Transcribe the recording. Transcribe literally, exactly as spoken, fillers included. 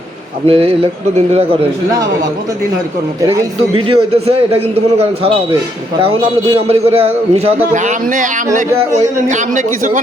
আপনি এলে কতদিন ধরে করেন? না বাবা, কতদিন হয় কর্ম? এটা কিন্তু ভিডিও হইতেছে, এটা কিন্তু মনে করেন ছাড়া হবে। এখন আপনি দুই নাম্বারই করে মিশা কথা করবেন। আপনি আপনি ওইটা ওই- আপনি কিছুক্ষণ।